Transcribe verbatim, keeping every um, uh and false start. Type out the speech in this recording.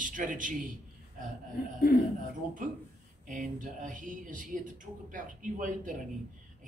Strategy uh, uh, uh, uh, rōpū, and uh, he is here to talk about Hiwa i te Rangi.